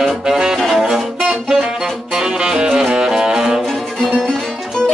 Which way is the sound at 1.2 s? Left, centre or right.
Centre.